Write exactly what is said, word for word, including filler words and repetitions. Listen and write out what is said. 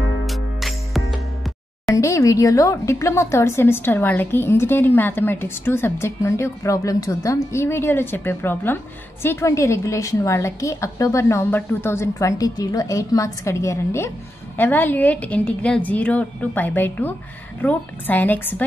అండి ఈ వీడియోలో diploma third semester వాళ్ళకి engineering mathematics two subject నుండి ఒక ప్రాబ్లం చూద్దాం. ఈ వీడియోలో చెప్పే problem C twenty regulation వాళ్ళకి October November two thousand twenty త్రీలో ఎయిట్ మార్క్స్ అడిగారండి. Evaluate integral zero to pi by two root sine x by.